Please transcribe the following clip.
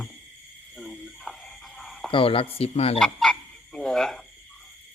เก้าหลักสิบมาแล้ว เออ